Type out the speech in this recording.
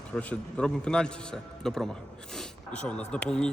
Коротше, робимо пенальті, все, до промаха. І що, у нас?